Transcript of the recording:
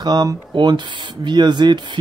Und wie ihr seht,